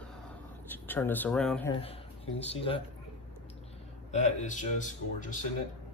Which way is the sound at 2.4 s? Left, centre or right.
Centre.